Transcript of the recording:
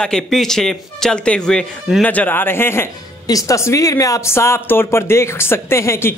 के पीछे चलते हुए नजर आ रहे हैं। इस तस्वीर में आप साफ तौर पर देख सकते हैं कि।